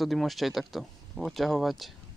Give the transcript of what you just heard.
Metódy môžete aj takto poťahovať.